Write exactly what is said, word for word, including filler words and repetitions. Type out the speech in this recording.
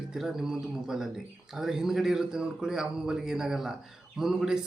ಇರ್ತೀರ ನಿಮ್ಮೊಂದು ಮೊಬೈಲಲ್ಲಿ. ಆದರೆ ಹಿಂದ್ಗಡೆ ಇರುತ್ತೆ ನೋಡ್ಕೊಳ್ಳಿ, ಆ ಮೊಬೈಲ್ಗೆ ಏನಾಗಲ್ಲ. ಮುಂದ್ಗಡೆ.